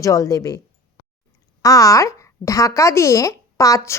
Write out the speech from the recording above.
জল দেবে। আর ঢাকা দিয়ে 5-6।